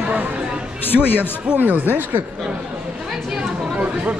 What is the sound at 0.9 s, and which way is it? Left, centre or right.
Speech, centre.